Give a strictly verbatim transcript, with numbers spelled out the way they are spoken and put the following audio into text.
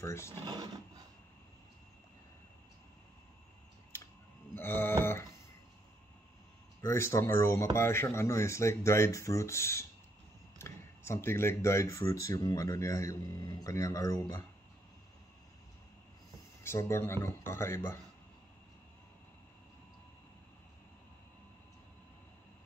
First. Uh, very strong aroma. Parang siyang ano, it's like dried fruits. Something like dried fruits yung ano niya, yung kanyang aroma. Sobrang ano, kakaiba.